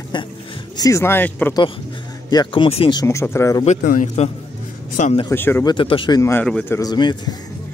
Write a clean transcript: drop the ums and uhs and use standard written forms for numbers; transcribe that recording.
Всі знають про те, як комусь іншому що треба робити, але ніхто сам не хоче робити те, що він має робити, розумієте?